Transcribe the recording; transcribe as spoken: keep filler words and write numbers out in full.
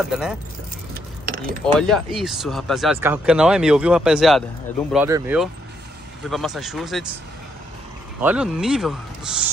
Né? E olha isso, rapaziada. Esse carro que não é meu, viu, rapaziada? É de um brother meu. Fui pra Massachusetts. Olha o nível do